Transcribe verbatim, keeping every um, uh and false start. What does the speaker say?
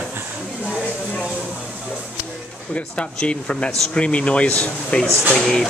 We're gonna stop Jaden from that screamy noise face thingy.